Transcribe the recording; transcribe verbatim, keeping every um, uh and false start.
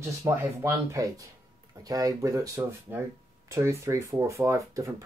Just might have one peak, okay, whether it's sort of, you know, two, three, four, or five different.